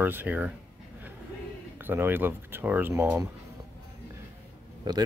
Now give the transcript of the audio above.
Here, because I know you love guitars, Mom. But they